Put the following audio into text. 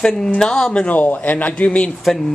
Phenomenal, and I do mean phenomenal.